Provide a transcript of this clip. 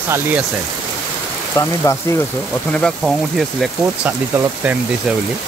চালি আছে, তো আমি বাচি গৈছোঁ। অথনিৰ পৰা খং উঠি আছিলে, ক'ত চালি তলত টেণ্ট দিছে বুলি।